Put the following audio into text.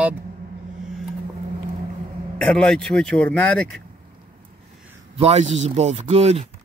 Headlight switch automatic. Visors are both good.